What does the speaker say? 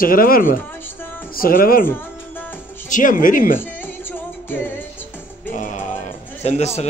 Sigara var mı? Sigara var mı? İçiyor mu? Vereyim mi? Aa, sen de sigara.